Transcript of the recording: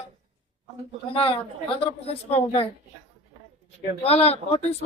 మన ఆంధ్రప్రదేశ్లో ఉన్నాయి. ఇవాళ కోటీశ్వర.